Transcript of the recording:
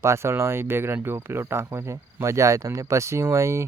પાછળનો અહીં બેકગ્રાઉન્ડ જો પેલો ટાંકો છે, મજા આવે તમને. પછી હું અહીં.